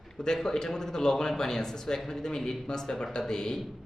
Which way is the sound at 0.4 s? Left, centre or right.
Centre.